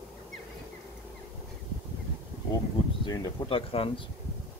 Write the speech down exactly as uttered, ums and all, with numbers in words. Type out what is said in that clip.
Oben gut zu sehen der Futterkranz.